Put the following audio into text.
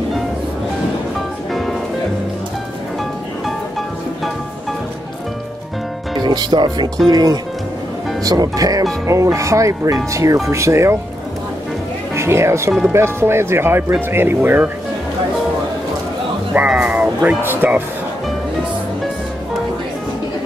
Amazing stuff, including some of Pam's own hybrids here for sale. She has some of the best Tillandsia hybrids anywhere. Wow, great stuff.